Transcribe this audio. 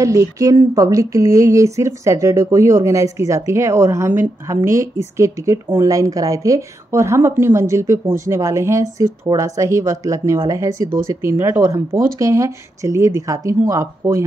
लेकिन पब्लिक के लिए ये सिर्फ सैटरडे को ही ऑर्गेनाइज की जाती है। और हमने इसके टिकट ऑनलाइन कराए थे और हम अपनी मंजिल पे पहुंचने वाले हैं। सिर्फ थोड़ा सा ही वक्त लगने वाला है, सिर्फ 2 से 3 मिनट, और हम पहुंच गए हैं। चलिए दिखाती हूँ आपको।